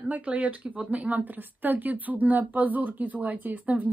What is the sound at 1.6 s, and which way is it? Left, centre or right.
Speech, right.